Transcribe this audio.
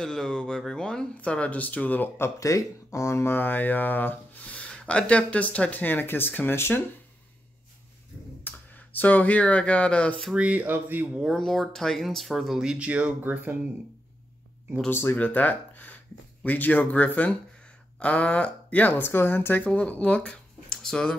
Hello everyone, thought I'd just do a little update on my Adeptus Titanicus commission. So here I got three of the Warlord Titans for the Legio Griffon. We'll just leave it at that. Legio Griffon. Yeah, let's go ahead and take a little look. So they're